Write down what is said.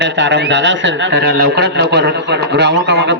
आरंभ झाला असेल तर लवकरात लवकर ग्राउंड क्रमांक.